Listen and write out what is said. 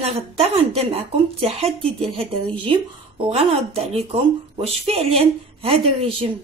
أنا غدا غنبدا معكم التحدي ديال هذا الريجيم وغنرد عليكم واش فعلا هذا الريجيم.